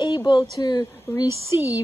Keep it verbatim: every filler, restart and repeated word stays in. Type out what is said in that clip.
Able to receive.